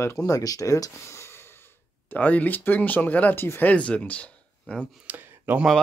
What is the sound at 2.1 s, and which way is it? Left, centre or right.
Speech, left.